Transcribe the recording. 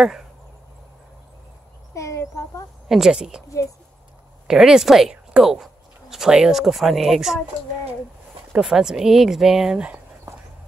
And Papa. And Jesse. Jesse. Get ready, let's play. Go. Let's play. Let's go find the eggs. Go find some eggs, man.